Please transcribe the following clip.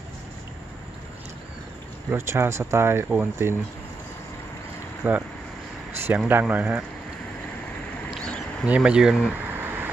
รสชาติสไตล์โอวัลติน ก็ เสียงดังหน่อยฮะ นี่มายืน